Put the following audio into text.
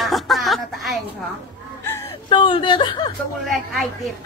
តានៅតែឯងផង ទូលទៀត ទូលលែងឯងទៀត។